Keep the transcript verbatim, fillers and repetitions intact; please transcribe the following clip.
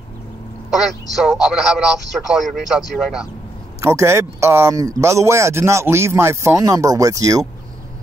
Okay, so I'm gonna have an officer call you and reach out to you right now. Okay, um, by the way, I did not leave my phone number with you.